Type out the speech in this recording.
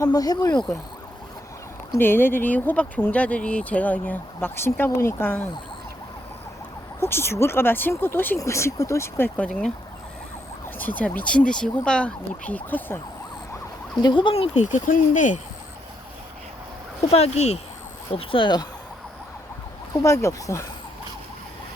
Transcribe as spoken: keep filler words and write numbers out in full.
한번 해보려고요. 근데 얘네들이 호박 종자들이 제가 그냥 막 심다 보니까 혹시 죽을까봐 심고 또 심고 심고 또 심고 했거든요. 진짜 미친듯이 호박 잎이 컸어요. 근데 호박잎이 이렇게 컸는데 호박이 없어요. 호박이 없어.